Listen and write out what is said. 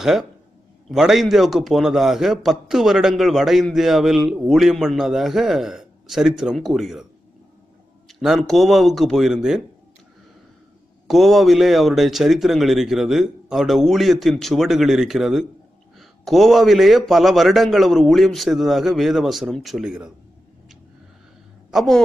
வட இந்தியாவுக்கு போனதாக, 10 வருடங்கள் வட இந்தியாவில் ஊழியம் பண்ணதாக சரித்திரம் கூறுகிறது. நான் கோவாவுக்கு போயிருந்தேன். கோவாவிலே அவருடைய சரித்திரங்கள் இருக்கிறது, அவருடைய ஊழியத்தின் சுவடுகள் இருக்கிறது. கோவாவிலேயே பல வருடங்கள் அவர் ஊழியம் செய்ததாக வேதவசனம் சொல்லுகிறது. அப்போ